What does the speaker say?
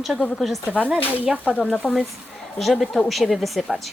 Czego wykorzystywane? No i ja wpadłam na pomysł, żeby to u siebie wysypać.